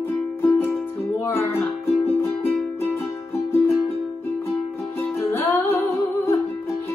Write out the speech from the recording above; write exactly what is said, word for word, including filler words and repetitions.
To warm up. Hello.